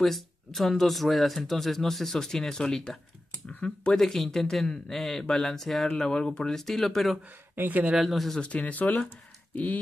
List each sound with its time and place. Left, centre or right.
0.0 s speech: centre; by 2.9 s left
3.9 s speech: centre
5.9 s speech: centre
6.6 s speech: centre
7.5 s speech: right
7.9 s speech: centre
8.5 s speech: left